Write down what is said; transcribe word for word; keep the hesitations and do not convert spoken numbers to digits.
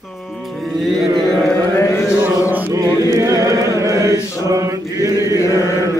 Kyrie eleison, Kyrie eleison, Kyrie.